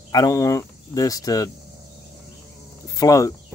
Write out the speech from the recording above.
I don't want this to float.